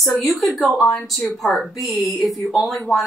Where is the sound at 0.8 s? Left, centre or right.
Centre.